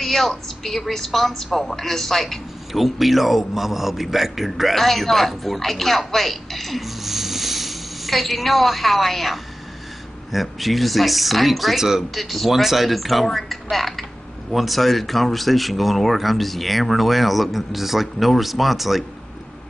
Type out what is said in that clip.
Else be responsible. And it's like, It won't be long, Mama. I'll be back there driving you back and forth. I can't wait. Because you know how I am. Yep, she usually Like, sleeps. It's a one-sided and come back. One-sided conversation going to work. I'm just yammering away, and I look, just like no response. Like,